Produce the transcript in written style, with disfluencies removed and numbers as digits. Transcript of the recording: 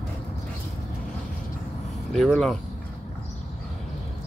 Leave her alone.